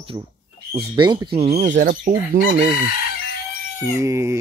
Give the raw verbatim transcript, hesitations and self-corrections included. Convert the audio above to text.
Os bem pequenininhos era pulguinha mesmo, que